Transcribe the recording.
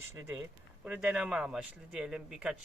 Değil. Bunu deneme amaçlı diyelim birkaç.